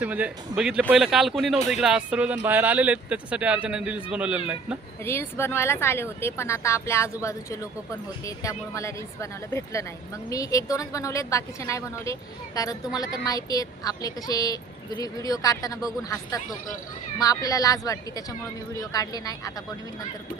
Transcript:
म्हणजे बघितलं पहिलं, काल कोणी नव्हतं इकडे, आज सर्वजण बाहेर आलेले आहेत, त्याच्यासाठी अर्चना रील्स बनवलेले नाहीत ना. रील्स बनवायलाच आले होते, पण आता आपल्या आजूबाजूचे लोक पण होते, त्यामुळे मला रील्स बनवायला भेटलं नाही. मग मी एक दोनच बनवलेत, बाकीचे नाही बनवले, कारण तुम्हाला तर माहिती आहे आपले कसे व्हिडिओ काढताना बघून हसतात लोक, मग आपल्याला लाज वाटते, त्याच्यामुळे मी व्हिडिओ काढले नाही. आता बनवीन नंतर कुठं.